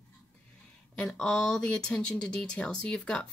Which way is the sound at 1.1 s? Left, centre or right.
Centre.